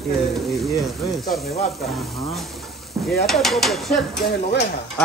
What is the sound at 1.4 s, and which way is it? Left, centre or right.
Speech, centre.